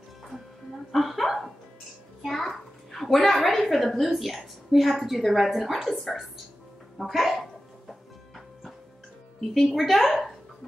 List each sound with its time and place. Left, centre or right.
0.9 s hiccup: centre
2.2 s a sound: centre
3.5 s a woman's voice: centre
9.5 s a woman's voice: centre